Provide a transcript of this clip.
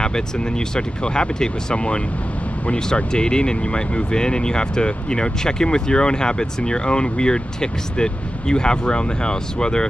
Habits, and then you start to cohabitate with someone when you start dating, and you might move in, and you have to, you know, check in with your own habits and your own weird tics that you have around the house, whether